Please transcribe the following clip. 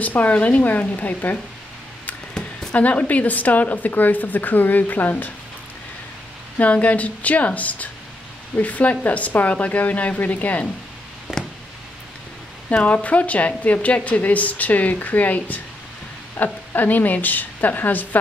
Spiral anywhere on your paper, and that would be the start of the growth of the Kurru plant. Now I'm going to just reflect that spiral by going over it again. Now our project, the objective is to create an image that has